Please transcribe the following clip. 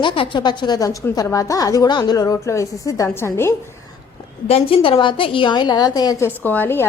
కచ్చపచ్చగా దంచుకున్న తర్వాత అది కూడా అందులో రోట్లో వేసేసి దంచండి. దంచిన తర్వాత ఈ ఆయిల్ ఎలా తయారు చేసుకోవాలి,